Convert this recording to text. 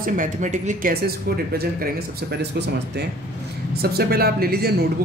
Mathematically कैसे इसको represent करेंगे, सबसे पहले इसको समझते हैं। सबसे पहले आप ले लीजिए नोटबुक।